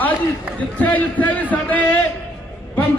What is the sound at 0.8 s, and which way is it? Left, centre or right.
A man's voice, centre.